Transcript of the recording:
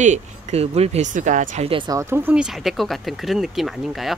그 물 배수가 잘 돼서 통풍이 잘 될 것 같은 그런 느낌 아닌가요?